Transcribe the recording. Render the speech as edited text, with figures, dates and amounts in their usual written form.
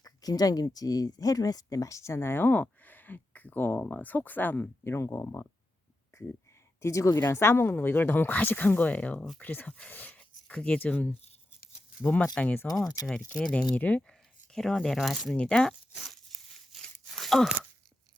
그 김장김치 회로 했을 때 맛있잖아요. 그거 막 속쌈 이런 거 막 그 돼지고기랑 싸 먹는 거 이걸 너무 과식한 거예요. 그래서 그게 좀 못마땅해서 제가 이렇게 냉이를 캐러 내려왔습니다.